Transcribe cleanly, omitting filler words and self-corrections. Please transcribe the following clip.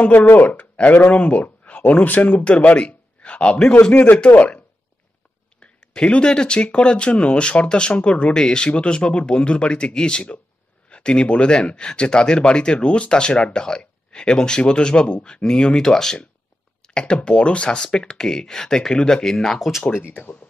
Shankar road, 11 নম্বর, অনুপ সেনগুপ্তের বাড়ি। আপনি খোঁজ নিয়ে দেখতে পারেন। ফেলুদা এটা চেক করার জন্য সর্দার শঙ্কর রোডে শিবতোষবাবুর বন্ধুর বাড়িতে গিয়েছিল। তিনি বলে দেন যে তাদের বাড়িতে রোজ তাসের আড্ডা হয় এবং শিবতোষবাবু নিয়মিত আসেন। একটা বড় সাসপেক্টকে তাই ফেলুদাকে নাকচ করে দিতে হলো।